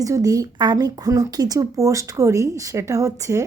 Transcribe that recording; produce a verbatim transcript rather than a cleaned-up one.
যদি আমি কোনো কিছু পোস্ট করি, সেটা হচ্ছে।